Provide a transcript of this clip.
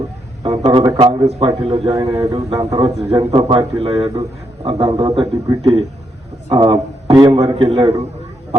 దాని తర్వాత కాంగ్రెస్ పార్టీలో జాయిన్ అయ్యాడు, దాని తర్వాత జనతా పార్టీలో అయ్యాడు, దాని తర్వాత డిప్యూటీ PM వరకు వెళ్ళాడు.